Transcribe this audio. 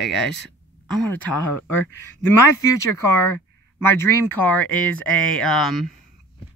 Hey guys, I want a Tahoe, or my future car, my dream car is a